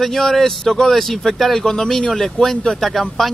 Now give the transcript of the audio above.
Señores, tocó desinfectar el condominio. Les cuento esta campaña.